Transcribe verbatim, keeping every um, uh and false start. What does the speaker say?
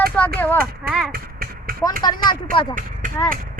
દસ વાગે હવે. હા. ફોન કરી નાખ્યું પાછા. હા.